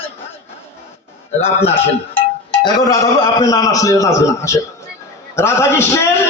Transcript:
আপনি আসেন এখন। রাধা, আপনি না নাচলে নাচবেন, আসেন। রাধা কৃষ্ণের।